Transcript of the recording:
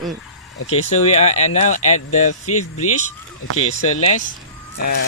Okay, so we are now at the fifth bridge. Okay, so let's.